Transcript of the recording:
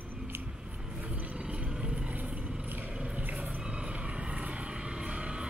(no speech)